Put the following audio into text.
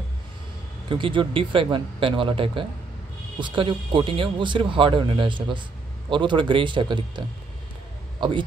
क्योंकि जो deep fry pan वाला टाइप का है उसका जो कोटिंग है वो सिर्फ हार्ड एनोडाइज्ड है बस, और वो थोड़ा ग्रेइश टाइप का दिखता है। अब।